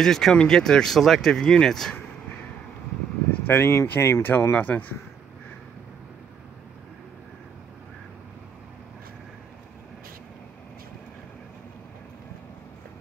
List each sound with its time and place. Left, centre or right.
0.0 s speech: centre
3.3 s vehicle: left
3.6 s speech: left
4.6 s speech: centre